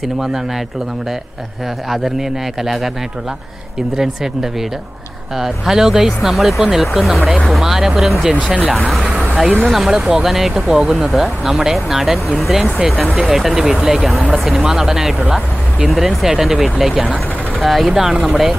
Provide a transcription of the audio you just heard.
Cinema നടനായിട്ടുള്ള നമ്മുടെ ആദരണീയനായ കലാകാരനായിട്ടുള്ള ഇന്ദ്രൻ സേട്ടന്റെ വീട്. ഹലോ ഗൈസ്, നമ്മളിപ്പോൾ നിൽക്കുന്ന നമ്മുടെ കുമാരപുരം ജംഗ്ഷനിലാണ്. ഇന്ന് നമ്മൾ പോകാനായിട്ട് പോകുന്നത് നമ്മുടെ നടൻ ഇന്ദ്രൻ ഏട്ടന്റെ വീട്ടിലേക്കാണ്. നമ്മുടെ സിനിമാ നടനായിട്ടുള്ള ഇന്ദ്രൻ സേട്ടന്റെ വീട്ടിലേക്കാണ്. ഇതാണ് നമ്മുടെ